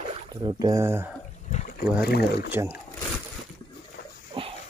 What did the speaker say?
Udah 2 hari nggak hujan.